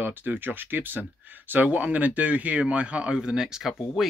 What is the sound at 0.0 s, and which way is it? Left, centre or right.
Speech, right.